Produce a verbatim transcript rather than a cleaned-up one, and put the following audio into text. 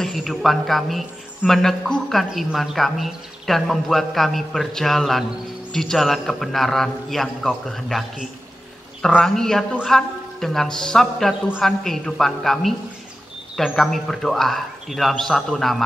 Kehidupan kami, meneguhkan iman kami, dan membuat kami berjalan di jalan kebenaran yang Engkau kehendaki. Terangi ya Tuhan dengan sabda Tuhan kehidupan kami, dan kami berdoa di dalam satu nama.